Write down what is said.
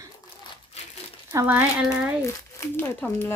ถวายอะไร ไม่ทำ